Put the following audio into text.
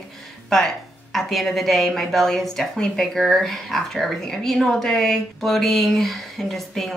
But at the end of the day, my belly is definitely bigger after everything I've eaten all day, bloating and just being